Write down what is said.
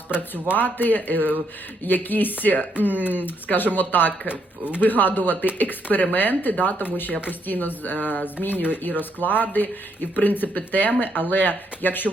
Працювати, якісь, скажімо так, вигадувати експерименти, да, тому що я постійно змінюю і розклади, і, в принципі, теми, але якщо